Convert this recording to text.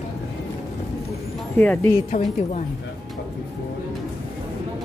Here D21.